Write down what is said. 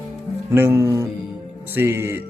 14